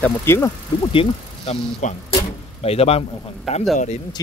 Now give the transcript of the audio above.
Tầm một tiếng thôi, đúng một tiếng thôi, tầm khoảng 7 giờ 30, khoảng 8 giờ đến 9.